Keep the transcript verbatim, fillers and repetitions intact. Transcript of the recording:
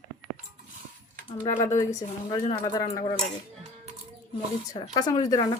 আমরা আলাদা হয়ে গেছি এখন, আমরা জন্য আলাদা রান্না করা লাগে, মরিচ ছাড়া, কাঁচা মরিচ দিয়ে রান্না।